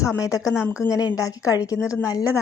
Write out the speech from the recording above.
സമയത്തൊക്കെ നമുക്കിങ്ങനെ ഉണ്ടാക്കി കഴിക്കുന്നത് നല്ലതാണ്.